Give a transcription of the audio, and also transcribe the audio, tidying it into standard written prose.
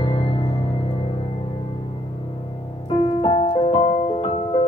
(no speech)